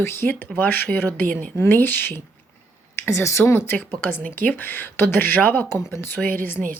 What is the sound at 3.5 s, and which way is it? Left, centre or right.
Speech, left.